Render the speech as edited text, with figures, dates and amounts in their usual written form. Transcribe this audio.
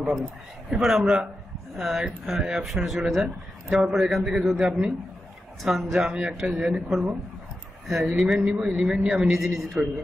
পাবেন। এরপর আমরা এই অপশনে চলে যাই। যাওয়ার পর এখান থেকে যদি আপনি চান যে আমি একটা ইয়ে করবো, হ্যাঁ এলিমেন্ট নিব, এলিমেন্ট নিয়ে আমি নিজে নিজে তৈরি করবো।